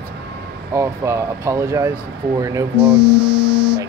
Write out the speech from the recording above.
Off, apologize for no vlogs. Like